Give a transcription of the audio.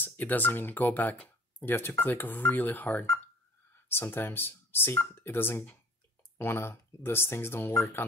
It doesn't even go back. You have to click really hard sometimes. See, it doesn't wanna, those things don't work on.